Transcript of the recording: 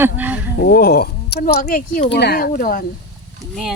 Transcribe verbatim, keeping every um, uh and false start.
โอ้ เพิ่นบอกเลขคิวบ่แม่อุดร แม่